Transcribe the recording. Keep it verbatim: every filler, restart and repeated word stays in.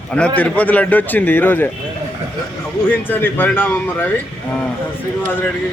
అన్న, తిరుపతి లడ్డు వచ్చింది ఈరోజే. ఊహించని పరిణామం రవి. శ్రీనివాసరెడ్డి.